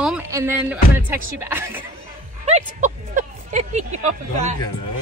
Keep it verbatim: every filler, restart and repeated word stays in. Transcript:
And then I'm gonna text you back. I told the video that.